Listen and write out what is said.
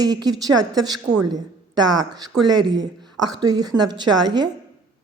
Які вчаться в школі? Так, школярі. А хто їх навчає?